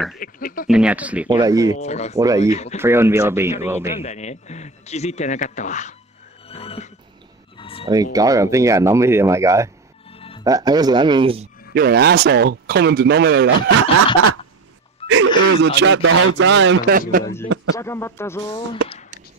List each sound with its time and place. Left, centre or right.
0.2 s speech: left
0.7 s speech: centre
1.8 s a man's voice: left
2.1 s speech: centre
2.5 s a man's voice: left
2.8 s speech: centre
4.0 s a man's voice: left
7.5 s a sound: centre
7.8 s speech: centre
10.1 s music: centre
10.4 s speech: centre
11.7 s speech: right
15.0 s speech: right
17.2 s speech: centre